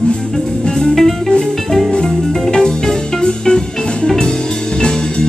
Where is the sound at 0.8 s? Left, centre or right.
Centre.